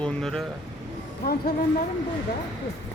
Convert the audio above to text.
Onlara Pantolonlarım burada.